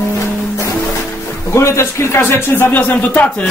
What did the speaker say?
Ogólnie też kilka rzeczy zawiozłem do taty.